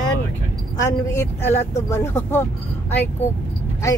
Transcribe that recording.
Oh, okay. And we eat a lot of ano, I cook. I